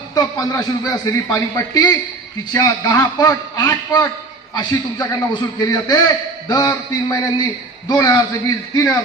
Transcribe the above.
फक्त 1500 रुपये असलेली पाणीपट्टी तिच्या 10 पट, 8 पट अशी तुमच्याकडनं वसूल केली जाते. दर 3 महिन्यांनी 2000चं बिल, 3000.